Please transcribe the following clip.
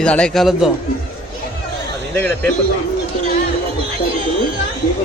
ಇದು ಹಳೆ ಕಾಲದ್ದು. ಅದು ಹಿಂದಗಡೆ ಪೇಪರ್.